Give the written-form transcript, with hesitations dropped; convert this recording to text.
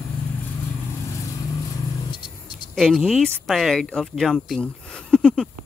And he's tired of jumping.